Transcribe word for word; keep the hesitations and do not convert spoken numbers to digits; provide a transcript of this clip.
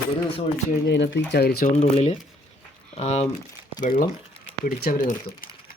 ഒരു ദിവസം ഒഴിച്ച് കഴിഞ്ഞാൽ അതിനകത്ത് ഈ ചകിരിച്ചോറിന്റെ ഉള്ളിൽ ആ വെള്ളം പിടിച്ചവർ നിർത്തും.